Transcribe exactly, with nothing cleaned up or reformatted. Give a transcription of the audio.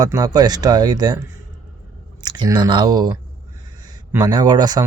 ಮೂವತ್ತ್ನಾಲ್ಕು ಎಷ್ಟೋ ಆಗಿದೆ. ಇನ್ನು ನಾವು ಮನೆಗೆ ಹೊರಡೋ ಸಮಯ.